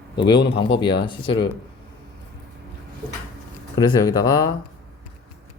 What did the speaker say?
외우는 방법이야, 시제를. 그래서 여기다가.